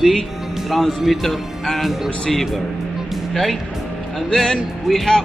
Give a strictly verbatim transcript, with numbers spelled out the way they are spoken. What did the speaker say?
The transmitter and receiver. Okay, and then we have.